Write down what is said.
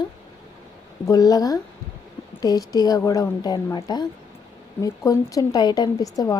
గుల్లగా టేస్టీగా కూడా ఉంటాయి అన్నమాట. మీకు కొంచెం టైట్ అనిపిస్తే.